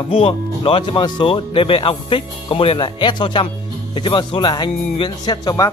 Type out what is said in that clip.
Vua, đó là chiếc vang số DB Acoustic có model là S600. Thì chiếc vang số là anh Nguyễn xét cho bác.